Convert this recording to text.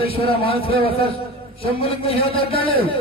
Maheshwara Maheshwara versus Shambhulingeshwara Doddahalli.